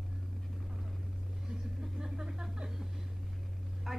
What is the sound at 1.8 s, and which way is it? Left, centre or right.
Vehicle, centre.